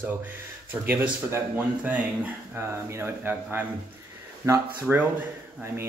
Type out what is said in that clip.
So forgive us for that one thing. You know, I'm not thrilled. I mean,